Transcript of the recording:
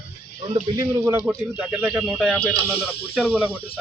రెండు బిల్డింగ్లు కూలగొట్టిరు. దగ్గర దగ్గర 150-200 గుడిసెలు కూలగొట్టిరు.